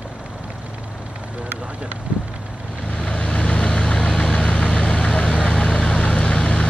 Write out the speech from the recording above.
Rõ chưa?